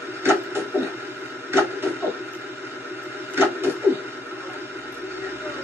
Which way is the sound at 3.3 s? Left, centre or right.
Right.